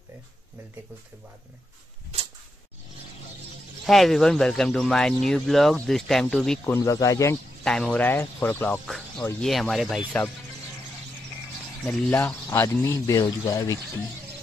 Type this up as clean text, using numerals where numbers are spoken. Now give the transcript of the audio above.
पे मिलते कुछ देर बाद में। Hey everyone, welcome to my new blog. This time to be Kund Bakajan. Time हो रहा है 4 o'clock और ये हमारे भाई साहब नल्ला आदमी, बेरोजगार व्यक्ति।